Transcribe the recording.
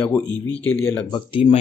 EV के लिए लगभग 3 महीने।